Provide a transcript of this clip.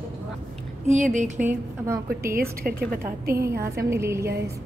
ये देख लें, अब हम आपको टेस्ट करके बताते हैं। यहाँ से हमने ले लिया है।